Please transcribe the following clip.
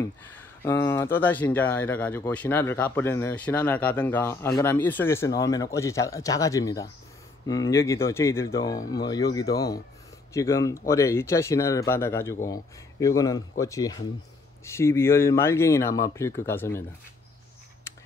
또다시 이제 이래가지고 신화를 가버리는, 신화를 가든가 안 그러면 잎속에서 나오면 꽃이 작아집니다. 여기도 저희들도 뭐 여기도 지금 올해 2차 신화를 받아 가지고 요거는 꽃이 한 12월 말경이나 아마 필 것 같습니다.